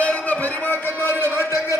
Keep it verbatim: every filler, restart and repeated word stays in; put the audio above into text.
പെരുമാക്കന്മാരുടെ നാട്ടങ്ങൾ.